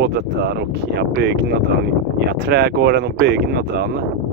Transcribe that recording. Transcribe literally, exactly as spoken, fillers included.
Där och ja, byggnaden, ja, trädgården och byggnaden.